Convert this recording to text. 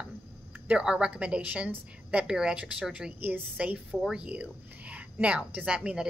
There are recommendations that bariatric surgery is safe for you. Now, does that mean that